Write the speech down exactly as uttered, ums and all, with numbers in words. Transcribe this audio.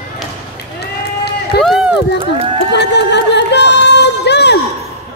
Empat langkah belakang. Empat langkah belakang, jalan.